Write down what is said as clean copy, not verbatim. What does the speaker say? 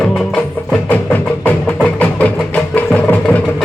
(no speech)